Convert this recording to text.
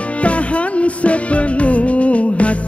Tahan sepenuh hati.